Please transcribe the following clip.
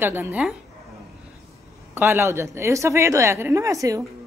का गंध है, काला हो जाता है, ये सफेद होया करे ना वैसे हो।